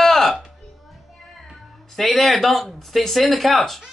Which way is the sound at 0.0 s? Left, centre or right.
Centre.